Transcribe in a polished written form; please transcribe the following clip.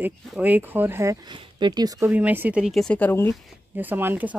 एक और है पेटी, उसको भी मैं इसी तरीके से करूँगी जो सामान के साथ।